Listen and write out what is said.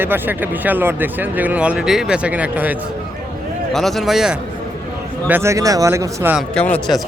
এই পাশে একটা বিশাল লট দেখছেন, যেগুলো অলরেডি বেচা কিনা একটা হয়েছে। ভালো আছেন ভাইয়া? বেচা কিনা? ওয়ালাইকুম সালাম। কেমন হচ্ছে আজকে?